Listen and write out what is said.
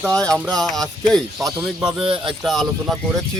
তাই আমরা আজকেই প্রাথমিকভাবে একটা আলোচনা করেছি।